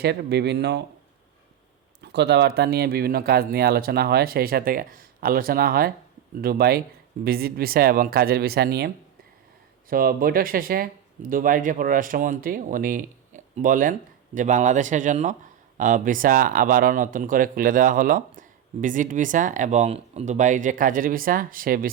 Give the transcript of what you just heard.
বিভিন্ন কথাবার্তা নিয়ে, বিভিন্ন কাজ নিয়ে আলোচনা হয়। সেই সাথে আলোচনা হয় Dubai visit visa এবং কাজের ভিসা নিয়ে। সো বৈঠক শেষে দুবাইয়ের যে পররাষ্ট্রমন্ত্রী উনি বলেন যে বাংলাদেশের জন্য ভিসা আবারও নতুন করে খুলে দেওয়া হলো, ভিজিট ভিসা এবং দুবাই যে কাজের ভিসা সে।